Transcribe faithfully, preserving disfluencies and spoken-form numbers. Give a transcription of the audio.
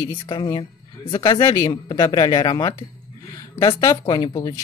Ко мне. Заказали им, подобрали ароматы. Доставку они получили.